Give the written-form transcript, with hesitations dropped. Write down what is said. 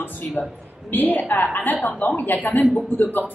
Suivent. Mais en attendant, il y a quand même beaucoup d'opportunités.